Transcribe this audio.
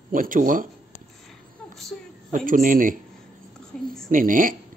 What you want? What you nene? Kakainis. Nene?